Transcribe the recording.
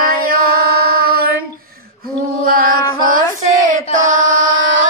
হুয়া সচেতন।